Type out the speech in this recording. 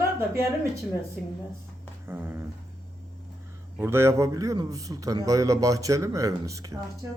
Da benim içime sinmez. Ha. Burada yapabiliyor musunuz Sultan? Böyle bahçeli mi eviniz ki? Bahçe.